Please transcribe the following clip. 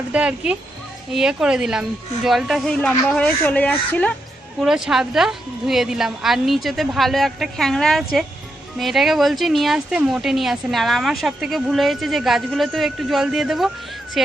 ছাদটা আর কি ইয়ে করে দিলাম, জলটা সেই লম্বা হয়ে চলে যাচ্ছিলো, পুরো ছাদটা ধুয়ে দিলাম। আর নিচেতে ভালো একটা খ্যাংরা আছে, মেয়েটাকে বলছি নিয়ে আসতে, মোটে নিয়ে আসে না। আর আমার সব থেকে ভুল হয়েছে যে গাছগুলোতেও একটু জল দিয়ে দেবো, সে।